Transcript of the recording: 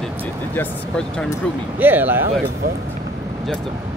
It's just a person trying to recruit me. Yeah, like, I don't give a fuck. Just to.